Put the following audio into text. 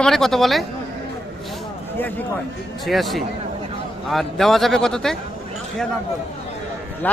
মানে কত বলে? 86। আর দেওয়া যাবে কততে?